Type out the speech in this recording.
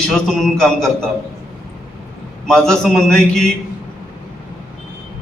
विश्वस्त म्हणून काम करता. माझं असं म्हणणं आहे की.